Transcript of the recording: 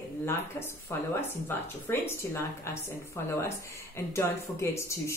Like us, follow us, invite your friends to like us and follow us, and don't forget to